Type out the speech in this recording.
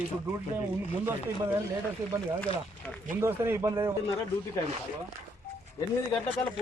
ఇప్పుడు duty time ముందు వస్తే ఇబ్బంది కానీ లేట్ వస్తే ఇబ్బంది కాదు కదా. ముందు వస్తేనే ఇబ్బంది లేదు. Duty time sir 8 గంటల.